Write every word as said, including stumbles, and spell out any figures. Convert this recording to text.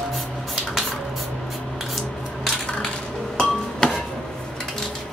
(no speech)